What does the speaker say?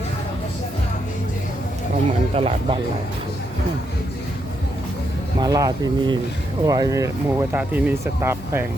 ก็เหมือนตลาดบ้านเรา มาล่าที่นี่โอ้ยหมูกระทะที่นี่สตาร์ทแพง